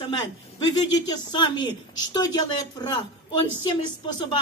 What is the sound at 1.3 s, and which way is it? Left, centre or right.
A woman's voice, centre.